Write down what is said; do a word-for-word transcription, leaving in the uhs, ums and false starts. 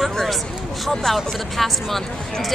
Workers help out over the past month. And today